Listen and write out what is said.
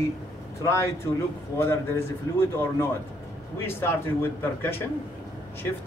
Try to look whether there is a fluid or not. We started with percussion, shift.